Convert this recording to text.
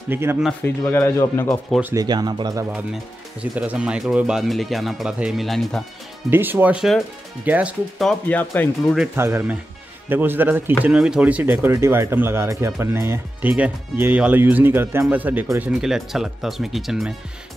लेकिन अपना फ्रिज वगैरह जो अपने को ऑफकोर्स लेके आना पड़ा था बाद में। उसी तरह से माइक्रोवेव बाद में लेके आना पड़ा था, ये मिला नहीं था। Dish washer, gas cook top ये आपका इंक्लूडेड था घर में। देखो उसी तरह से किचन में भी थोड़ी सी डेकोरेटिव आइटम लगा रखी है अपन ने ये, ठीक है। ये वाला यूज़ नहीं करते हम, बस डेकोरेशन के लिए अच्छा लगता है उसमें किचन में।